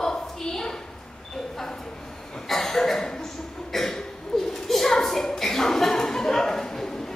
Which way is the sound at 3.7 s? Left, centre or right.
Centre.